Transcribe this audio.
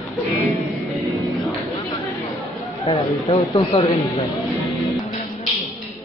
Espera aí, estão-se a organizar.